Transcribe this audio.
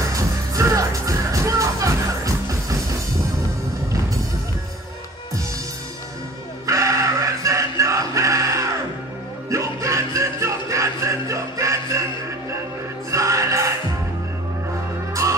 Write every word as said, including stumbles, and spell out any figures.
Fear is in the air! You get it, you get it, you get it! Silence!